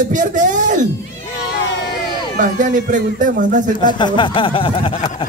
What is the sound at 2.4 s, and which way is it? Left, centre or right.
A man's voice, right.